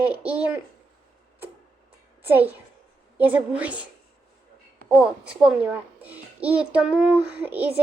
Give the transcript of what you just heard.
І цей, я забулась. О, вспомнила. І тому із